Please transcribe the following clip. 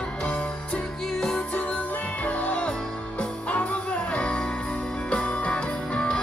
Take you to the land of revenge.